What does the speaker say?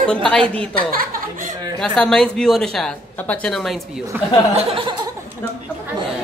Punta kayo dito. Nasa Mines View ano siya? Tapat siya ng Mines View. Ayan.